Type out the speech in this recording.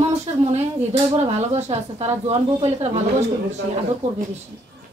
মানুষের মনে হৃদয় ভরা ভালোবাসা আছে, তারা জোয়ান বউ পেলে তারা ভালোবাসবে বেশি, আদর করবে বেশি।